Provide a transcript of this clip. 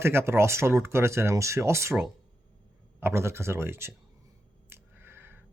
থেকে আপনারা অস্ত্র লুট করেছেন এবং সে অস্ত্র আপনাদের কাছে রয়েছে।